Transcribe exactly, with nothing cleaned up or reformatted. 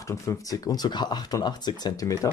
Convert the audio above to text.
achtundfünfzig und sogar achtundachtzig Zentimeter.